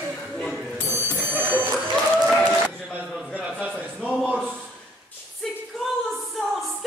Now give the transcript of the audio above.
Šiem aizbrauc garām sestais numurs. Cik kolosāls.